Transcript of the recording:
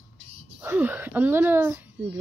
I'm gonna.